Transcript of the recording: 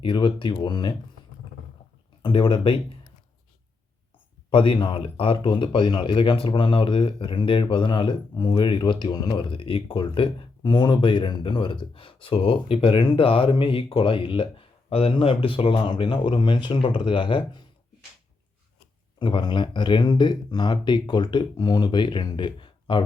21 divided by 14. R2 வந்து 14. இதை cancel பண்ணால் என்ன வருது? ரெண்டு ஏழு 14, மூவேழு 21ன்னு வருது. ஈக்குவல் டு 3 by 2ன்னு வருது. ஸோ இப்போ ரெண்டு ஆறுமே ஈக்குவலாக இல்லை. அதை இன்னும் எப்படி சொல்லலாம் அப்படின்னா, ஒரு மென்ஷன் பண்ணுறதுக்காக இங்கே பாருங்களேன், ரெண்டு not equal to 3 by 2.